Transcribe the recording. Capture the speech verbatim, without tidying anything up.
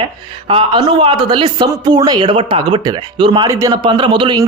ಆ ಅನುವಾದದಲ್ಲಿ ಸಂಪೂರ್ಣ ಎಡವಟ್ಟಾಗ್ಬಿಟ್ಟಿದೆ. ಇವ್ರು ಮಾಡಿದ್ದೇನಪ್ಪ ಅಂದ್ರೆ, ಮೊದಲು.